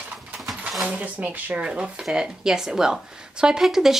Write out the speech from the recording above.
Let me just make sure it'll fit. Yes, it will. So I picked this